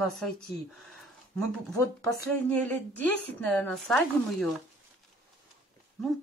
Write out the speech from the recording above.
Сойти. Мы вот последние лет 10, наверное, садим ее. Ну,